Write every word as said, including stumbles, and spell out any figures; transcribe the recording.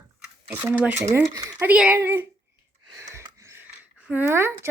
Neyse, onu boş verin. Hadi gelelim. Ha?